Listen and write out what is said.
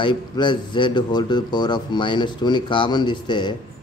Y plus z whole to the power of minus 2ని common తీస్తే.